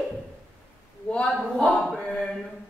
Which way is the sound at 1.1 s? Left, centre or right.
Centre.